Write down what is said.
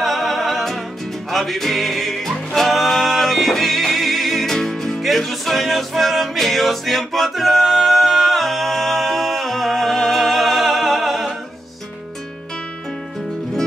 A vivir, a vivir, que tus sueños fueron míos tiempo atrás.